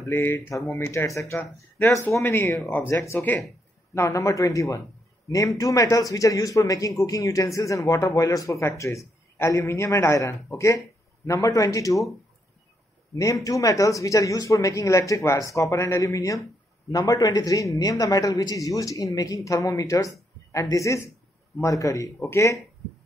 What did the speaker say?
Blade, thermometer, etc. There are so many objects. Okay. Now number 21. Name two metals which are used for making cooking utensils and water boilers for factories. Aluminium and iron. Okay. Number 22. Name two metals which are used for making electric wires. Copper and aluminium. Number 23. Name the metal which is used in making thermometers, and this is mercury. Okay.